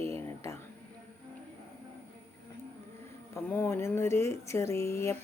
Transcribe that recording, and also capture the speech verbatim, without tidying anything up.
ചെയ്യണം കേട്ടോ. അപ്പം മോനിന്നൊരു ചെറിയ.